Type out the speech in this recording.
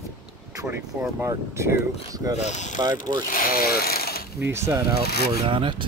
24 Mark II. It's got a 5 horsepower Nissan outboard on it.